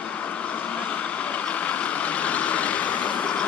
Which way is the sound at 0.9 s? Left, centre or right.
Left.